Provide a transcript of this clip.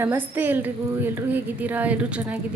ನಮಸ್ತೆ ಎಲ್ರಿಗೂ. ಎಲ್ಲರೂ ಹೇಗಿದ್ದೀರಾ? ಎಲ್ಲರೂ ಚೆನ್ನಾಗಿದ್ದೀರಾ?